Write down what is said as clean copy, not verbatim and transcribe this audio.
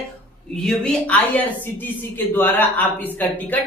ये भी IRCTC के द्वारा आप इसका टिकट।